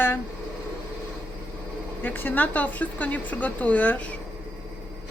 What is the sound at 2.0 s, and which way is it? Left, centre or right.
Speech, left.